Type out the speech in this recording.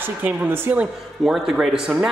Came from the ceiling weren't the greatest. So now